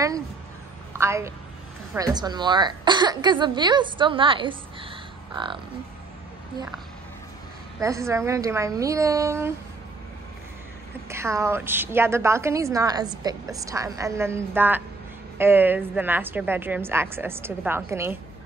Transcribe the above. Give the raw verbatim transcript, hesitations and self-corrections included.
I prefer this one more because the view is still nice. Um, yeah. This is where I'm gonna do my meeting. A couch. Yeah, the balcony's not as big this time. And then that is the master bedroom's access to the balcony.